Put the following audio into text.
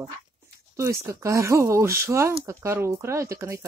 То есть, как корова ушла, как корову украли, так она и